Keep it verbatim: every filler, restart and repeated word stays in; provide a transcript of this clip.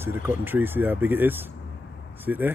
See the cotton tree, see how big it is? See it there?